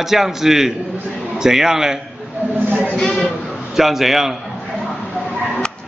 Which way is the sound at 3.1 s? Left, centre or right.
Centre.